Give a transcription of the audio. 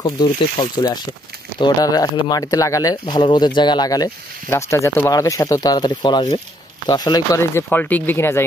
খুব দ্রুতই ফল চলে আসে। তো ওটার আসলে মাটিতে লাগালে, ভালো রোদের জায়গা লাগালে গাছটা যত বাড়বে তত তাড়াতাড়ি ফল আসবে। তো আসলে করে যে ফল টিকবে কিনা যায়।